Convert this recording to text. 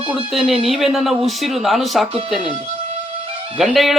ಕೊಡುತ್ತೇನೆ, ನೀವೇ ನನ್ನ ಉಸಿರು, ನಾನು ಸಾಕುತ್ತೇನೆ ಎಂದು. ಗಂಡ.